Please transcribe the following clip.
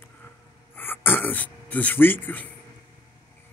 This week.